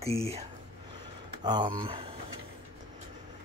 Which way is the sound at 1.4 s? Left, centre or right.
Centre.